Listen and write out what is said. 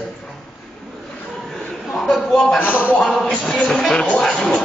那个锅把那个锅那东西没有啊。